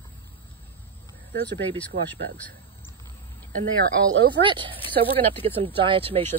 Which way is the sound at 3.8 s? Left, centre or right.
Right.